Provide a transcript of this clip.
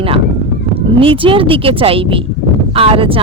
না, নিজের দিকে চাইবি আর।